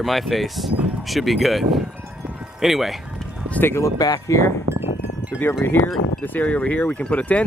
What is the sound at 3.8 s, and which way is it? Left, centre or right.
Speech, left.